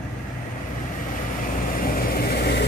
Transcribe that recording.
(no speech)